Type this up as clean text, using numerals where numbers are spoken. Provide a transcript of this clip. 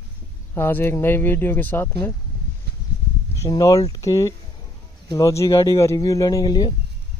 आज एक नई वीडियो के साथ में रिनॉल्ट की लॉजी गाड़ी का रिव्यू लेने के लिए।